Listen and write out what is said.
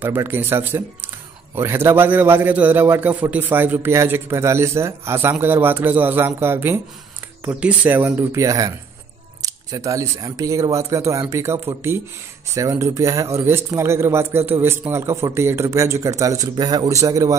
पर बर्ड के हिसाब से। और हैदराबाद की अगर बात करें तो हैदराबाद का 45 रुपया है, जो कि 45 है। आसाम का अगर बात करें तो आसाम का अभी 47 रुपया है, 47। MP की अगर बात करें तो MP का 47 रुपया है। और वेस्ट बंगाल की अगर बात करें तो वेस्ट बंगाल का 48 रुपया है, जो कि 48 रुपया है। उड़ीसा की अगर बात